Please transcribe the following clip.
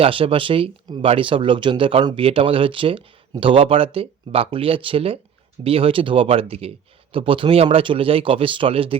আশেপাশেই বাড়ি সব লোকজনদের, কারণ বিয়েটা আমাদের হচ্ছে ধোবাপাড়াতে, বাকুলিয়ার ছেলে বিয়ে হয়েছে ধোবাপাড়ার দিকে। তো প্রথমেই আমরা চলে যাই কফি স্টলের দিকে।